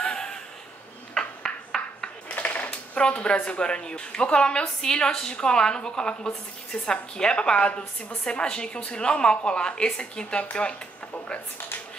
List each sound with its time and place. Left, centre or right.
0.0 s a sound: centre
2.2 s typewriter: left
2.6 s typewriter: left
3.4 s a woman's voice: left